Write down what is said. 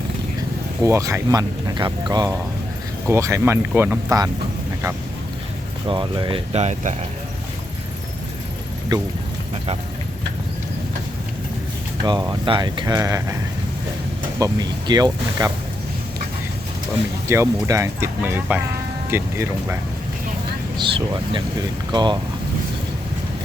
กลัวไขมันนะครับ ก็กลัวไขมันกลัวน้ำตาลนะครับ ก็เลยได้แต่ ดูนะครับ ก็ได้แค่ บะหมี่เกี๊ยวนะครับ บะหมี่เกี๊ยวหมูแดงติดมือไปกินที่โรงแรม ส่วนอย่างอื่นก็